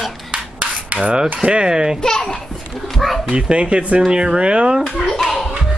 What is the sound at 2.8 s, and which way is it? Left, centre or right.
Speech, centre.